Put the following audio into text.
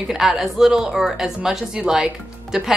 You can add as little or as much as you like, depending.